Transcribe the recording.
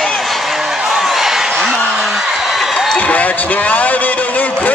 Come on. Traxler Ivy to Luke.